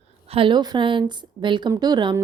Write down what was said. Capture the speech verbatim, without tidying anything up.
Hello friends, welcome to Ram.